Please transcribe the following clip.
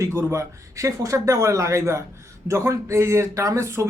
করবা, সেই পোস্টার দেওয়ালে লাগাইবা। যখন এই যে ট্রাম্পের ছবি।